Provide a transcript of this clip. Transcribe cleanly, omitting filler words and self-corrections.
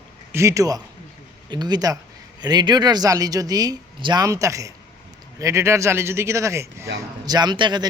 Hit হওয়া। এগু কিতা? রেডিয়েটর জালি যদি জাম থাকে, রেডিয়েটর জালি যদি কিতা থাকে? জাম থাকে।